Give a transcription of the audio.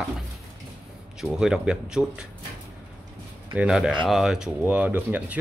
Chủ hơi đặc biệt một chút nên là để chủ được nhận chiếc.